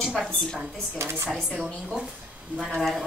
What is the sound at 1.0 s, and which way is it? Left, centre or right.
Speech, right.